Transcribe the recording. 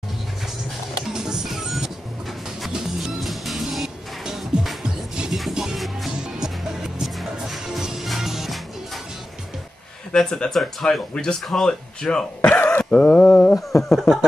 That's it, that's our title. We just call it Joe.